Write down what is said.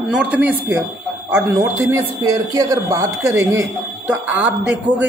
North hemisphere. और north hemisphere की अगर बात करेंगे तो आप देखोगे।